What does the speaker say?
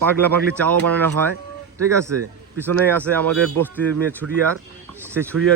পাগলা পাগলি চাও বানানো হয়, ঠিক আছে। পিছনেই আছে আমাদের বস্তির মেয়ে ছুরিয়ার, সেই ছুরিয়ার।